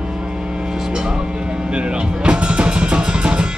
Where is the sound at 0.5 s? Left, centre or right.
Right.